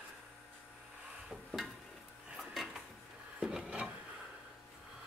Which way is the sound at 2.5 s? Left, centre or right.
Centre.